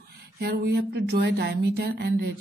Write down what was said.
Here we have to draw a diameter and radius.